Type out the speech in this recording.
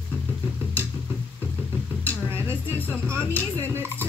All right, let's do some amis and let's